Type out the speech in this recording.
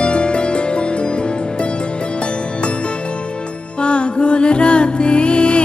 পাগল রাতে।